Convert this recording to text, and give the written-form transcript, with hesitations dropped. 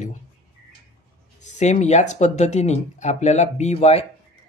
Same याच पद्धतीने आपल्याला बी वाय.